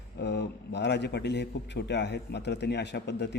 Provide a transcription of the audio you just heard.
बाळराजे पाटील हे खूप छोटे आहेत, मात्र त्यांनी अशा पद्धतीने.